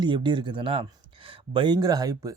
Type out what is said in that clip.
எப்படி இருக்குதுன்னா பயங்கர ஹைப்பு.